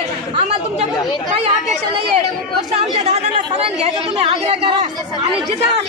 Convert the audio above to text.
आम्हाला तुमच्याकडून काही अपेक्षा नाहीये, फक्त आमच्या दादांना सलाईन घ्यायचं तुम्ही आग्रह करा आणि जिथं.